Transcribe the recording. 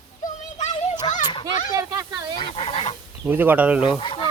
বুঝতে কটা রইলো।